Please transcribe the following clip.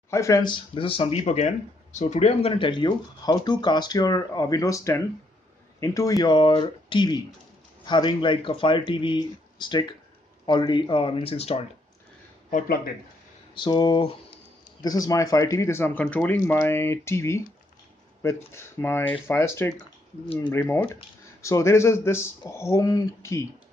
Hi friends, this is Sandeep again. So today I'm going to tell you how to cast your Windows 10 into your TV, having like a FireTV stick already installed or plugged in. So this is my Fire TV. I'm controlling my TV with my Fire Stick remote. So there is this home key.